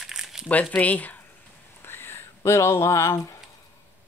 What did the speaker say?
With me little.